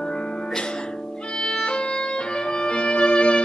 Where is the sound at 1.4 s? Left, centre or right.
Centre.